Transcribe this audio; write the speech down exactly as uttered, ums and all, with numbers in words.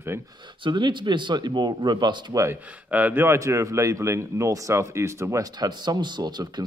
So there needs to be a slightly more robust way. Uh, the idea of labelling north, south, east and west had some sort of